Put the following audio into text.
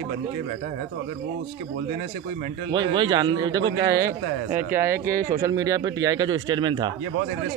बन के बैठा है तो अगर वो उसके बोल देने से कोई मेंटल वही जान, देखो क्या है कि सोशल मीडिया पे टीआई का जो स्टेटमेंट था, ये बहुत।